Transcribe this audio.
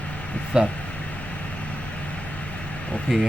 ไอ้สัตว์ โอเค